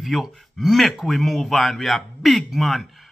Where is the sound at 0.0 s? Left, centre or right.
Centre.